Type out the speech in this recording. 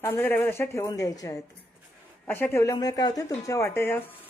तांदळाच्या डब्यात अशा ठेवून द्यायच्या आहेत. अशा ठेवल्यामुळे काय होतं, तुमच्या वाट्या ह्या.